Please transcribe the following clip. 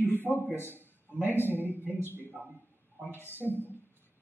You focus, amazingly, things become quite simple.